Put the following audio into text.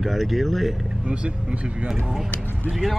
Gotta get lit. Let me see. Let me see if you got it. Did you get it?